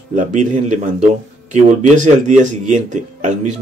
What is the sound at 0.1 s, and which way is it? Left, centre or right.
Speech, right.